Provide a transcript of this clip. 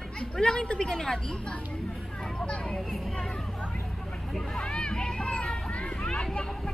Wala kayong tubigan ni Ate?